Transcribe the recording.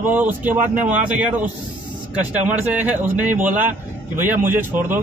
वो उसके बाद मैं वहाँ से गया तो उस कस्टमर से उसने ही बोला कि भैया मुझे छोड़ दो।